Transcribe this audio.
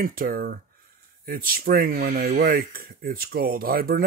Winter. It's spring when I wake. It's called hibernation.